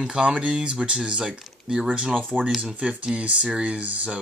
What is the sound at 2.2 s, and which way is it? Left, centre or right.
Speech, right.